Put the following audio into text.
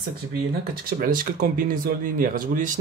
خصك تبينها كتكتب على شكل combinaison linéaire. غتقول لي.